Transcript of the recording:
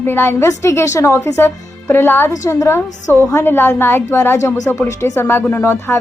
કંપનીના investigation officer પ્રહલાદચંદ્ર Sohanlal નાયક દ્વારા Jambusar police સ્ટેશનમાં ગુનો નોંધાવ્યો.